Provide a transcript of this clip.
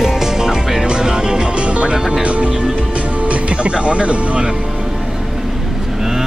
Nak pair dia mana? Banyak sangat aku punya Bluetooth. Tak budak on dah tu. On lah.